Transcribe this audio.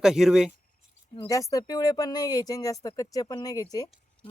का हिरवे? जास्त पिवळे पण नाही घ्यायचे आणि जास्त कच्चे पण नाही घ्यायचे.